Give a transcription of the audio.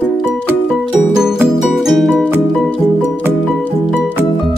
(no speech)